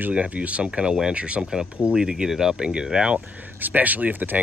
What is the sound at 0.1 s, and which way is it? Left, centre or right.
Speech, right.